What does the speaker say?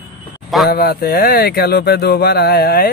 क्या बात है, एक हेलो पे दो बार आया है।